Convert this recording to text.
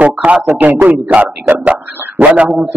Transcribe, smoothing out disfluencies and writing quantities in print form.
को खा सकें, कोई इनकार नहीं करता। वलहुम।